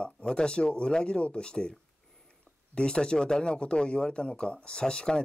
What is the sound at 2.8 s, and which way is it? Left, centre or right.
Speech, centre.